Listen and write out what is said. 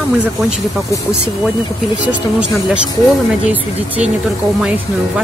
Мы закончили покупку сегодня, купили все, что нужно для школы. Надеюсь, у детей, не только у моих, но и у вас.